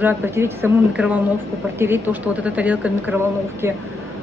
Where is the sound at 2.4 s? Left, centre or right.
Centre.